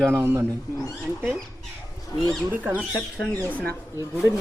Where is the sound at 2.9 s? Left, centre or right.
Centre.